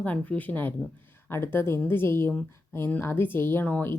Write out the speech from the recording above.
കൺഫ്യൂഷനായിരുന്നു. അടുത്തത് എന്ത് ചെയ്യും, അത് ചെയ്യണോ?